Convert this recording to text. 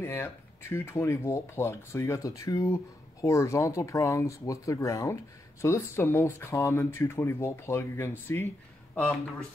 Amp 220 volt plug. So you got the two horizontal prongs with the ground. So this is the most common 220 volt plug you're going to see. The